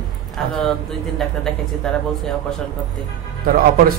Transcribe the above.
আরো 2 দিন ডাক্তার দেখাইছি, তারা বলছে অপারেশন করতে। তারা অপারেশন।